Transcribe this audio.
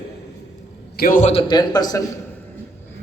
কেউ হয়তো 10%।